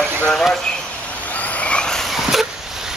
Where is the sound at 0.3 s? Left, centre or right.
Centre.